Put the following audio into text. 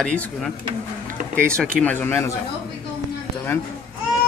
Mariscos, né? Que é isso aqui mais ou menos, ó. Tá vendo?